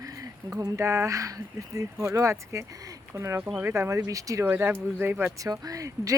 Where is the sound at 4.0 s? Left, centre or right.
Right.